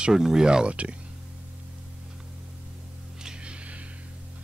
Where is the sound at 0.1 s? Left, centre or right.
Centre.